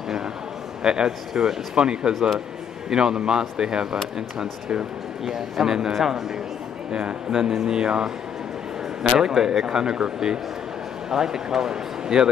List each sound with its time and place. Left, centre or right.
0.8 s speech: right
1.8 s speech: right
2.1 s a man's voice: centre
2.9 s speech: right
5.2 s a man's voice: centre
6.9 s speech: right
7.2 s speech: right
9.2 s speech: centre
11.1 s speech: centre